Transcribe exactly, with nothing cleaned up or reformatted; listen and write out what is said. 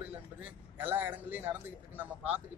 என்பது எல்லா இடங்கள்லையும் நடந்துகிட்டு இருக்கு. நம்ம பார்த்துக்கிட்டு.